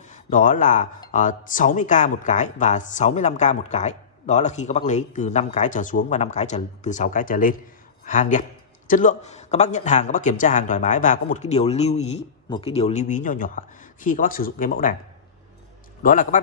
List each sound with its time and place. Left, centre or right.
0.1 s speech: left
16.0 s speech: left